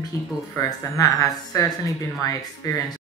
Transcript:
People first, and that has certainly been my experience.